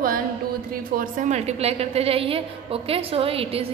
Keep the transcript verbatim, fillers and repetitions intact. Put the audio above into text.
One two three four से multiply करते जाइए। Okay, so it is.